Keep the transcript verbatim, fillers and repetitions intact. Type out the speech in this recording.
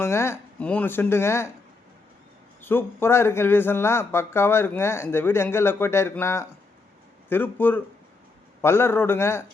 மூணு செண்டுங்க. சூப்பராக இருக்குது. எலிவேஷன்லாம் பக்காவாக இருக்குங்க. இந்த வீடு எங்கே லொக்கேட் ஆயிருக்குன்னா திருப்பூர் பல்லர் ரோடுங்க.